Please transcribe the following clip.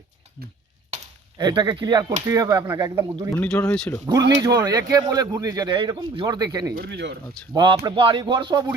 এটাকে ক্লিয়ার করতেই হবে আপনাকে একদম। ঘূর্ণিঝড় হয়েছিল? ঘূর্ণিঝড়, একে বলে ঘূর্ণিঝড়, এইরকম ঝড় দেখে নি। আচ্ছা। বাপরে, বাড়ি ঘর সব উড়ে।